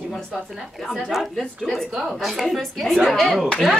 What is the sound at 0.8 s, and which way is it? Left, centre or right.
A woman's voice, centre.